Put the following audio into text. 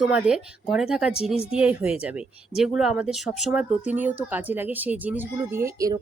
তোমাদের ঘরে থাকা জিনিস দিয়েই হয়ে যাবে, যেগুলো আমাদের সবসময় প্রতিনিয়ত কাজে লাগে সেই জিনিসগুলো দিয়েই এরকম।